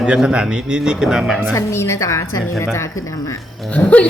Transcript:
เยอะขนาดนี้นี่คือนามะนะ ชั้นนี้นะจ๊ะชั้นนี้นะจ๊ะคือนามะ เออ